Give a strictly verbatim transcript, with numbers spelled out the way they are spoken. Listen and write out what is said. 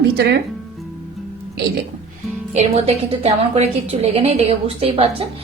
ভিতরের এই দেখুন, এর মধ্যে কিন্তু তেমন করে কিচ্ছু লেগে নেই, দেখে বুঝতেই পারছেন।